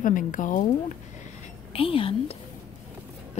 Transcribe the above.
Them in gold. And